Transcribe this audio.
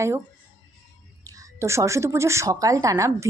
যাই হোক, তো সরস্বতী পুজোর সকালটা না।